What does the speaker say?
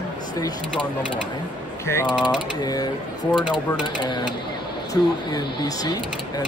Stations on the line. Okay. 4 in Alberta and 2 in BC. And